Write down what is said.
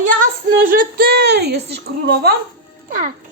Jasne, że ty jesteś królową? Tak.